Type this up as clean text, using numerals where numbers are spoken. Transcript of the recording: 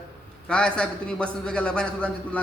काय साहेब, तुम्ही मसन वेगळ्या लबाण्यासुद्धा आमची तुलना.